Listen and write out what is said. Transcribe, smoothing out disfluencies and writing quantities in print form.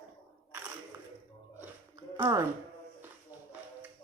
อร่อย